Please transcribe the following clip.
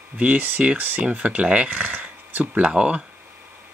Wie sich's im Vergleich zu Blau.